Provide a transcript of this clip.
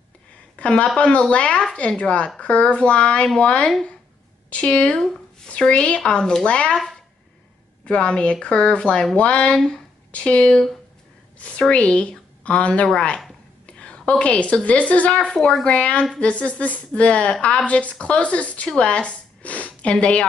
Come up on the left and draw a curved line, 1, 2, 3 on the left. Draw me a curved line, 1, 2, 3 on the right. Okay, so this is our foreground. This is the objects closest to us, and they